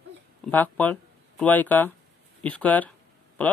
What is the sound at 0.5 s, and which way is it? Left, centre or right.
Speech, centre.